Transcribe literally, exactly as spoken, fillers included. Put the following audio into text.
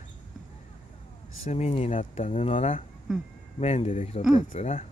炭になった布な、うん。綿でできとったやつな。